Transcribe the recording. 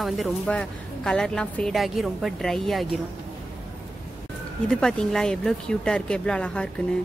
வந்து ரொம்ப கலர்லாம் ஃபேட் ஆகி ரொம்ப ட்ரை ஆகிரும். இது பார்த்தீங்களா எவ்வளோ க்யூட்டாக இருக்குது, எவ்வளோ அழகாக இருக்குன்னு.